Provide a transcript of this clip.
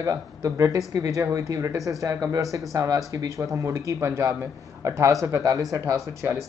तो ब्रिटिश की विजय हुई थी, British east India company और सिख साम्राज्य के बीच हुआ था मुडकी पंजाब में 1845 से 1846।